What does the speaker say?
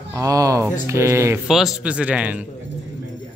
Okay, first president.